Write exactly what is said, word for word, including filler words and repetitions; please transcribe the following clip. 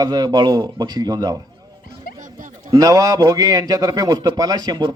बाळू बक्षीस घेऊन जावा. नवा भोगे यांच्यातर्फे मुस्तफाला शंभर.